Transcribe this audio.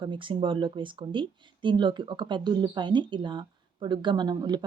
ఒక మిక్సింగ్ బౌల్లోకి వేసుకోండి. దీనిలోకి ఒక పెద్ద ఉల్లిపాయని ఇలా పొడుగ్గా మనం ఉల్లిపాయ.